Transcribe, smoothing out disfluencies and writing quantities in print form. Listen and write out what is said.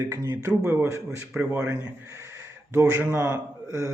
Труби ось приварені. Довжина.